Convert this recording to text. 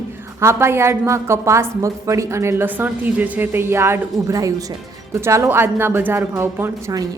હાપા યાર્ડમાં કપાસ, મગફળી અને લસણથી જે છે તે યાર્ડ ઉભરાયું છે. તો ચાલો આજના બજાર ભાવ પણ જાણીએ.